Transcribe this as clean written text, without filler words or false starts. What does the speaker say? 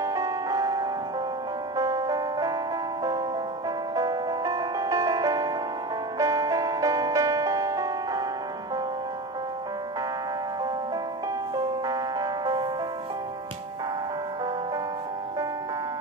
(no speech)